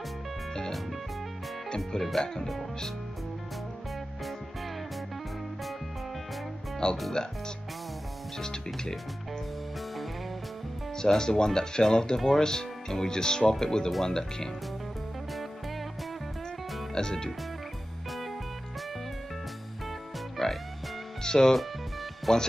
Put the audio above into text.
and put it back on the horse. I'll do that just to be clear. So that's the one that fell off the horse, and we just swap it with the one that came as a dupe. Right. So once